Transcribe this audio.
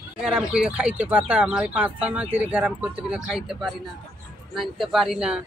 গ্রাম করে খাইতে পারতাম, আর 5-6 মাস ধরে গ্রাম করতে পারি না, খাইতে পারি না, নাইতে পারি না।